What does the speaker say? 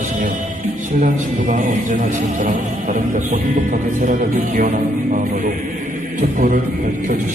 신랑 신부가 언제나 지금처럼 아름답고 행복하게 살아가길 기원하는 마음으로 촛불을 밝혀주시기.